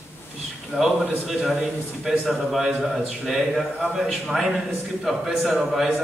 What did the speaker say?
Ich glaube, das Ritalin ist die bessere Weise als Schläge, aber ich meine, es gibt auch bessere Weise.